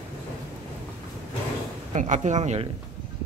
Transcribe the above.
앞에 가면 열려.